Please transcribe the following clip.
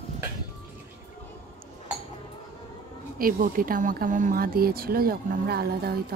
এই বটিটা আমাকে আমার মা দিয়েছিল যখন আমরা আলাদা হই।